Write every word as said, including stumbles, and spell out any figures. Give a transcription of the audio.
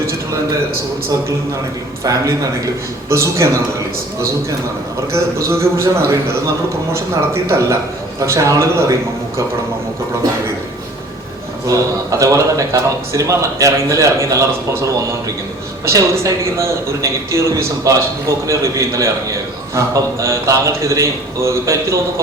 ചോദിച്ചിട്ടുള്ള എന്റെ സുഹൃത്ത് സർക്കിളിൽ നിന്നാണെങ്കിലും ഫാമിലിയിൽ നിന്നാണെങ്കിലും ബസൂക്ക എന്നാണ് റിലീസ്, ബസൂക്ക എന്നാണ്. അവർക്ക് ബസൂക്കയെ കുറിച്ചാണ് അറിയേണ്ടത്. അത് നമ്മൾ പ്രൊമോഷൻ നടത്തിയിട്ടല്ല, പക്ഷെ ആളുകൾ അറിയും മമ്മൂക്കപ്പടം, മമ്മൂക്കപ്പടം എന്നുള്ള രീതിയിൽ. അപ്പോൾ അതേപോലെ തന്നെ, കാരണം സിനിമ ഇറങ്ങി, ഇന്നലെ ഇറങ്ങി, നല്ല റെസ്പോൺസുകൾ വന്നുകൊണ്ടിരിക്കുന്നു. പക്ഷേ ഒരു സൈഡിൽ നിന്ന് ഒരു നെഗറ്റീവ് റിവ്യൂസും, ഇപ്പൊ അശ്വന്ത് കോക്കിന്റെ റിവ്യൂ ഇന്നലെ ഇറങ്ങിയായിരുന്നു. ആ. അപ്പം ഏഹ്, താങ്കൾക്കെതിരെയും ഏഹ്, ഇപ്പൊ എനിക്ക് തോന്നുന്നു.